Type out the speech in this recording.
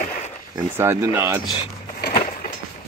Inside the notch.